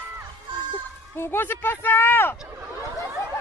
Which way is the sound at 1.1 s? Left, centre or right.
Left.